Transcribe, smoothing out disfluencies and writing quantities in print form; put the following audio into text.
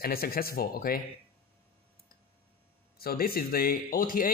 And successful, okay. So this is the OTA.